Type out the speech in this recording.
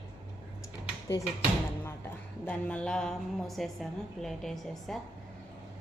తీసిచ్చిందనమాట. దాన్ని మళ్ళీ మూసేసాను, ప్లేట్ వేసేసా.